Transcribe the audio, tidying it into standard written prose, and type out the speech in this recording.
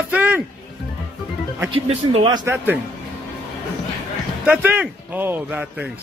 Thing! I keep missing the last that thing. That thing! Oh, that thing.